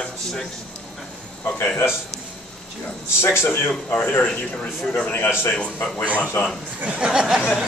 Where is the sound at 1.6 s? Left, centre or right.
Left.